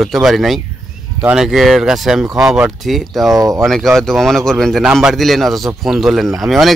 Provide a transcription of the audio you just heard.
ধরতে পারি নাই। তো অনেকের কাছে আমি ক্ষমা প্রার্থী। তো অনেকে হয়তো মনে করবেন যে নাম্বার দিলেন অথচ ফোন ধরলেন না। আমি অনেক।